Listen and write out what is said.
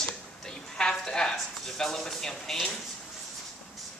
That you have to ask to develop a campaign.